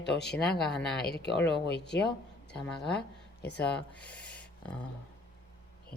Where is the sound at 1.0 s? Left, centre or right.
Left.